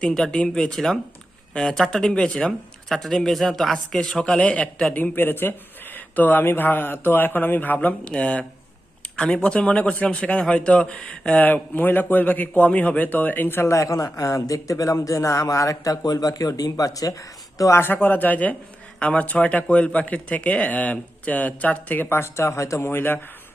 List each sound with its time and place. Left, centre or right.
0.0 s a man's voice: centre
2.9 s a man's voice: centre
5.1 s a man's voice: left; by 11.2 s centre
11.3 s a man's voice: left
22.1 s speech: left